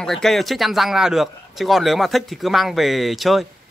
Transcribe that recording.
Cái cây chiếc nhăn răng ra được. Chứ còn nếu mà thích thì cứ mang về chơi.